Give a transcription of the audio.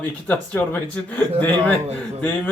İki tas çorba için değme. Vallahi. Değme.